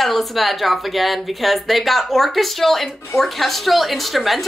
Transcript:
Gotta listen to that drop again because they've got orchestral and orchestral instrumental.